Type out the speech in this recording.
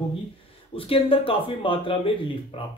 होगी, उसके अंदर काफी मात्रा में रिलीफ प्राप्त।